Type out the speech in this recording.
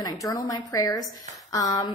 I journal my prayers.